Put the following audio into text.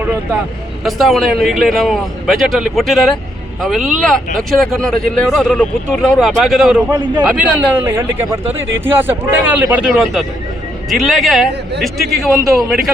ಮಾಡುವಂಥ ಪ್ರಸ್ತಾವನೆಯನ್ನು ಈಗಲೇ ನಾವು ಬಜೆಟಲ್ಲಿ ಕೊಟ್ಟಿದ್ದಾರೆ. ನಾವೆಲ್ಲ ದಕ್ಷಿಣ ಕನ್ನಡ ಜಿಲ್ಲೆಯವರು, ಅದರಲ್ಲೂ ಪುತ್ತೂರಿನವರು, ಆ ಭಾಗದವರು ಅಭಿನಂದನೆಯನ್ನು ಹೇಳಲಿಕ್ಕೆ ಬರ್ತದೆ. ಇದು ಇತಿಹಾಸ ಪುಟಗಳಲ್ಲಿ ಬರೆದಿರುವಂಥದ್ದು. ಜಿಲ್ಲೆಗೆ, ಡಿಸ್ಟಿಕ್ಕಿಗೆ ಒಂದು ಮೆಡಿಕಲ್.